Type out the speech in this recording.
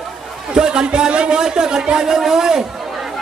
จ้วยกั๋นปอยไว้เว้ย จ้วยกั๋นปอยไว้เว้ย